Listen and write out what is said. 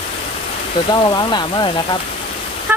แต่ต้องระวังหนามมาหน่อยนะครับ